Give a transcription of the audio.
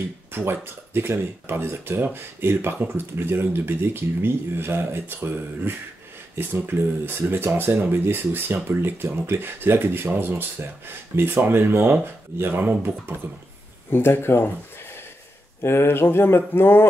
Pour être déclamé par des acteurs, et par contre le dialogue de BD qui lui va être lu. Et donc le metteur en scène en BD, c'est aussi un peu le lecteur. Donc c'est là que les différences vont se faire. Mais formellement, il y a vraiment beaucoup de points communs. D'accord. J'en viens maintenant.